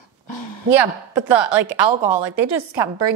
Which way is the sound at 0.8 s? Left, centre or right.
Right.